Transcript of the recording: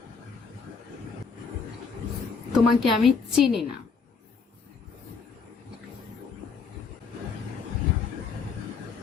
তোমাকে আমি চিনি না।